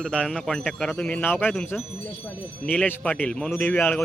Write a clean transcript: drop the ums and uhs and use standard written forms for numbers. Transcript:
तर दादांना कॉन्टॅक्ट करा तुम्ही. नाव काय तुमचं? निलेश पाटील. निलेश पाटील, मनुदेवी आळगाव.